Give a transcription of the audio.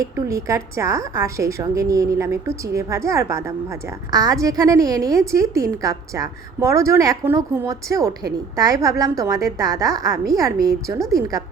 একটু লিকার চা, আর সেই সঙ্গে নিয়ে নিলাম একটু চিড়ে ভাজা আর বাদাম ভাজা। আজ এখানে নিয়ে নিয়েছি 3 কাপ চা। বড়জন এখনও ঘুমোচ্ছে, ওঠেনি, তাই ভাবলাম তোমাদের দাদা, আমি আর মেয়ের জন্য 3 কাপ।